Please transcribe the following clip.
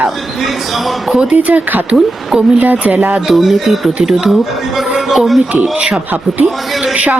খোদেজা খাতুন, কুমিল্লা জেলা দুর্নীতি প্রতিরোধক কমিটির সভাপতি শাহ।